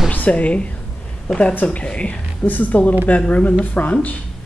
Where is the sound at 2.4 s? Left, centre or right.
Left.